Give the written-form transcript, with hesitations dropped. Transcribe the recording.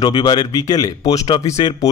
রবিবারের বিকেলে পোস্ট অফিসের।